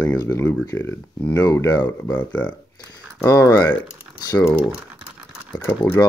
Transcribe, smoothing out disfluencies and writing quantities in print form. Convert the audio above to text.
Thing has been lubricated, no doubt about that. All right, so a couple drops.